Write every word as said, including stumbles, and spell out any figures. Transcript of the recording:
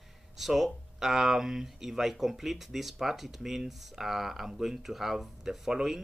So um, if I complete this part, it means uh, I'm going to have the following.